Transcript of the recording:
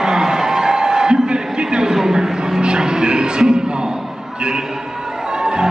You better get those old records off the shelf. Get it, son. Get it.